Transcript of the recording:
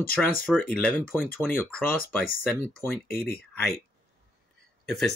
Transfer 11.20 across by 7.80 height. If it's